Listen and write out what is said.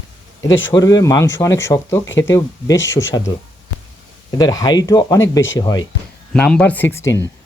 এদের শরীরের মাংস অনেক শক্ত, খেতেও বেশ সুস্বাদু। এদের হাইটও অনেক বেশি হয়। নাম্বার 16।